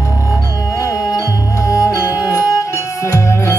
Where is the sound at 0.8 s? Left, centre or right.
Left.